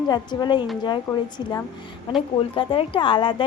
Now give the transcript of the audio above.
রাত্রিবেলা এনজয় করেছিলাম। মানে কলকাতার একটা আলাদা।